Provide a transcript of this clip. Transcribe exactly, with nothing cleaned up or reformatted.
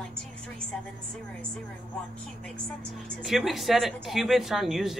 Two three seven zero zero one cubic centimeters. Cubic centi- cubits aren't used.